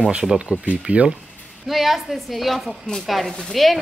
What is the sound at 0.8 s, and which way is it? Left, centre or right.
Speech, right.